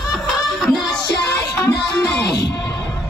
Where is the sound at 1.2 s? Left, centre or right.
Left.